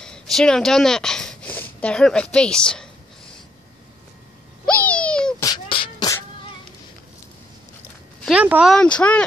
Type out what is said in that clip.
Shouldn't have done that. That hurt my face. Whee! Grandpa, I'm trying.